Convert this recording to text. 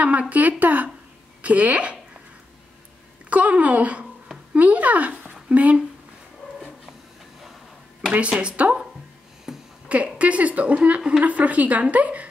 La maqueta. ¿Qué? ¿Cómo? Mira, ven. ¿Ves esto? ¿Qué es esto? ¿Una flor gigante?